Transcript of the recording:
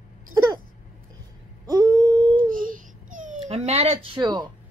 I'm mad at you.